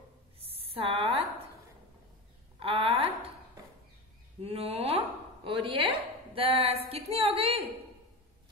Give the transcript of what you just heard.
7, 8, 9 और ये 10। कितनी हो गई?